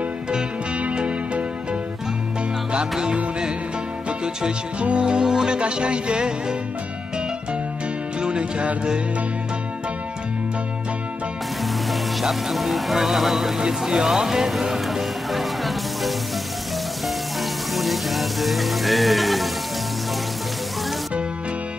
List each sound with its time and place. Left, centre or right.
0.9 s music: right
4.2 s music: right
8.2 s music: right
11.9 s speech: centre
13.6 s music: centre
17.7 s music: centre